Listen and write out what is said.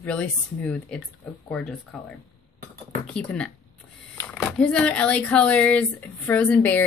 Really smooth. It's a gorgeous color. Keeping that. Here's another LA Colors Frozenberry.